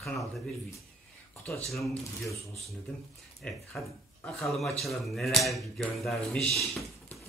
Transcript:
Kanalda bir kutu açılım videosu olsun dedim. Evet, hadi bakalım açalım neler göndermiş.